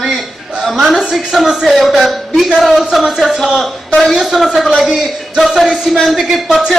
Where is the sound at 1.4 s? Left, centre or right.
Centre.